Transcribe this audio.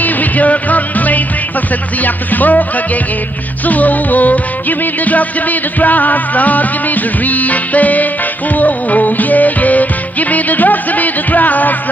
With your complaint, for sense you have to smoke again. So oh, oh, give me the grass, give me the grass, Lord, give me the real thing. Oh, oh, yeah, yeah. Give me the grass, give me the grass.